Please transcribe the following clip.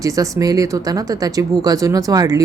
भाजीचा स्मेल येत होता ना, तर त्याची भूक अजूनच वाढली.